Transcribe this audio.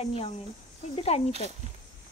കഞ്ഞി വാങ്ങും. ഇത് കഞ്ഞിപ്പഴം.